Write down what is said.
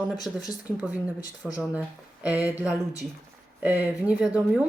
One przede wszystkim powinny być tworzone dla ludzi. W Niewiadomiu.